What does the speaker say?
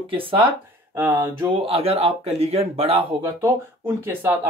के साथ जो अगर आपका लिगेंड बड़ा होगा तो उनके साथ।